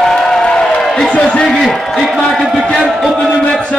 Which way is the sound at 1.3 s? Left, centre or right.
Centre.